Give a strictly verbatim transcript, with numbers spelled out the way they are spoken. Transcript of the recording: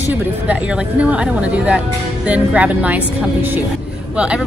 Shoe, but if that you're like, you know what, I don't wanna do that, then grab a nice comfy shoe. Well, everybody.